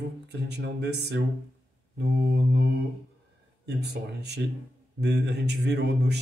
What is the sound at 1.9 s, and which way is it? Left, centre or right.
Mantra, right.